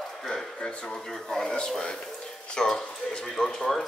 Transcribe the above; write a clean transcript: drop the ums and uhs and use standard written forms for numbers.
Good, good. So we'll do it going this way. So as we go towards.